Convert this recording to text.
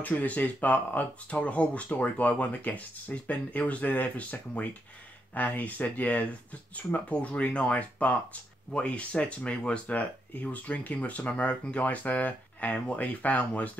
How true this is, but I was told a horrible story by one of the guests. He was there for his second week, and he said, yeah, the swim up pool's really nice, but what he said to me was that he was drinking with some American guys there, and what he found was